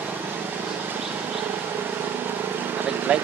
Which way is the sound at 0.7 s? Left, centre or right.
Right.